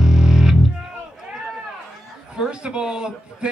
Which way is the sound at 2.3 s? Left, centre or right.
Right.